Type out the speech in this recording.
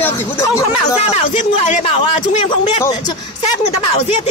Không bảo ra bảo giết người thì bảo chúng em không biết. Sếp người ta bảo giết.